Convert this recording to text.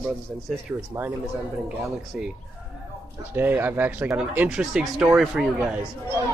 Brothers and sisters, my name is Unbidden Galaxy. And today I've actually got an interesting story for you guys.